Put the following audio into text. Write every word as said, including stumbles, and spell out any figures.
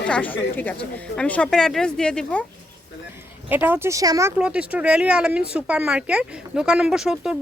চারশো, ঠিক আছে। আমি শপের অ্যাড্রেস দিয়ে দিব। এটা হচ্ছে শ্যামা cloth store, railway আলামিন সুপার মার্কেট, দোকান নম্বর সত্তর।